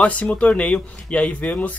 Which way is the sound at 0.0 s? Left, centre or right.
Centre.